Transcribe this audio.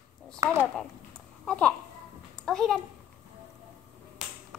Start over. Okay. Oh, hey, Dad.